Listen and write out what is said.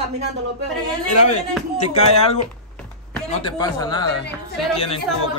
Caminando los veo. Mira, ve, te cae algo, no te pasa nada. Si tienen cubo.